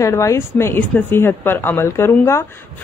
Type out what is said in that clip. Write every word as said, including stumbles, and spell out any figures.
Advice, मैं इस नसीहत पर अमल करूँगा।